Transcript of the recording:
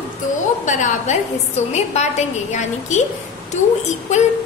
दो बराबर हिस्सों में बांटेंगे, यानी कि टू इक्वल।